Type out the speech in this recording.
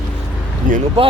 Nie no,